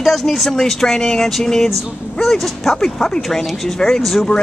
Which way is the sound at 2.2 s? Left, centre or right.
Centre.